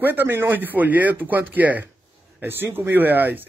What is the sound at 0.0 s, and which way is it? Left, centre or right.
Speech, right.